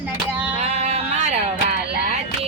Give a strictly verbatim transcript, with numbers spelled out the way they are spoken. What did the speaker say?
મારા વાલાજી.